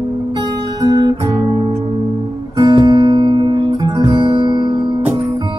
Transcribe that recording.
(no speech)